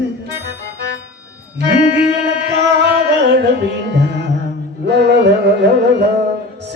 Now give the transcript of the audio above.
இங்கு எனக்காக அழ வேண்டாம்.